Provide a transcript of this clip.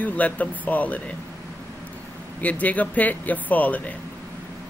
Let them fall in it. You dig a pit, you fall in it.